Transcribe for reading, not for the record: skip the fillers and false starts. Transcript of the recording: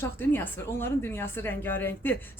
Uşaq dünyası var. Onların dünyası rəngarəngdir.